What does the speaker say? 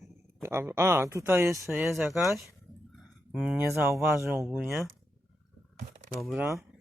A tutaj jeszcze jest jakaś. Nie zauważył ogólnie. Dobra.